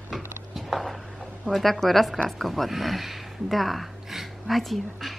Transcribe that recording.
Вот такая раскраска водная. Да, води.